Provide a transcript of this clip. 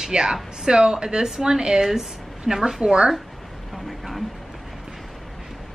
Yeah, so this one is number 4. Oh my god.